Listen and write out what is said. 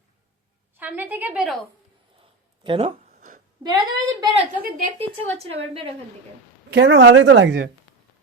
সামনে থেকে বেরো। কেন? বেরোতে বেরোতে বেরো, তোকে দেখতে ইচ্ছে করছে না, বেরো এখান থেকে। কেন, ভালোই তো লাগছে।